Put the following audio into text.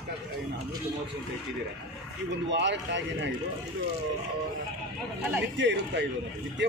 ಏನು ಅಮೃತ ಮಹೋತ್ಸವ ಅಂತ ಇಟ್ಟಿದ್ದೀರಾ, ಈ ಒಂದು ವಾರಕ್ಕಾಗಿನ ಇದು ನಿತ್ಯ ಇರುತ್ತಾ? ಇದು ನಿತ್ಯ.